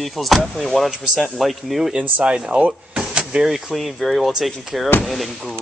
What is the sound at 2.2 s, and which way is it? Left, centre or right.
Speech, right.